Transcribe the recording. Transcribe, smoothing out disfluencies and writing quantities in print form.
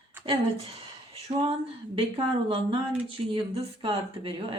Evet, şu an bekar olanlar için yıldız kartı veriyor.